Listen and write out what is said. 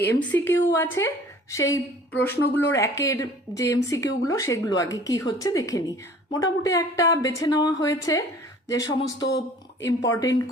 MCQ আছে, সেই প্রশ্নগুলোর একের যে এমসিকিউগুলো সেগুলো আগে কি হচ্ছে দেখে নিই। মোটামুটি একটা বেছে নেওয়া হয়েছে যে সমস্ত ইম্পর্টেন্ট।